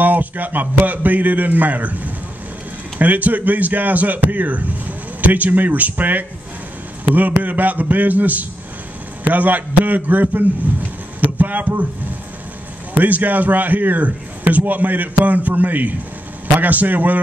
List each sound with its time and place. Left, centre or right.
0.0 s a man's voice: right
13.0 s speech: right